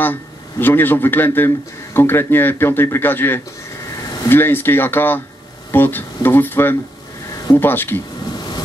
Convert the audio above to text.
Żołnierzom wyklętym, konkretnie 5. Brygadzie Wileńskiej AK pod dowództwem Łupaszki.